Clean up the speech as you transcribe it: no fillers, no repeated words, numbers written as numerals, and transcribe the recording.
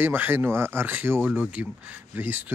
באים אחינו הארכיאולוגים והיסטוריונים.